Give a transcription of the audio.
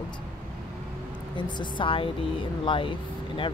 In society, in life, in everything.